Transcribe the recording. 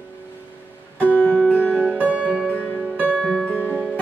(no speech)